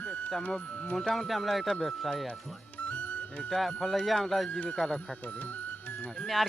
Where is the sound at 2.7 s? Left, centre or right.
Left.